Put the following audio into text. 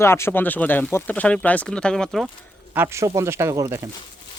850 করে দেখেন, প্রত্যেকটা শাড়ির প্রাইস কিন্তু থাকবে মাত্র 850 টাকা করে দেখেন।